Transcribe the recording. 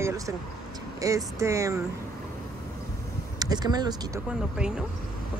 Ya los tengo. Es que me los quito cuando peino.